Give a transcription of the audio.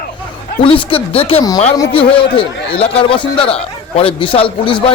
পুলিশকে দেখে মারমুখী হয়ে ওঠেন এলাকার বাসিন্দারা। পরে বিশাল পুলিশ বাহিনী।